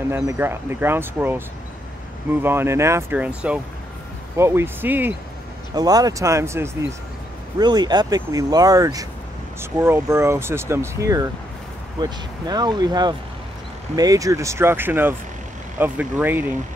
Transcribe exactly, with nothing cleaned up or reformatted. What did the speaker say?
And then the, gr- the ground squirrels move on in after. And so what we see a lot of times is these really epically large squirrel burrow systems here, which now we have major destruction of, of the grading.